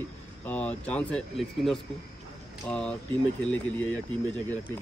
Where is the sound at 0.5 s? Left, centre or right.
Centre.